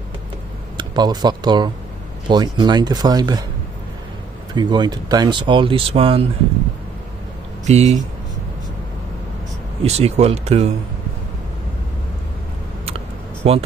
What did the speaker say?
Power factor 0.95. If we're going to times all this one, P is equal to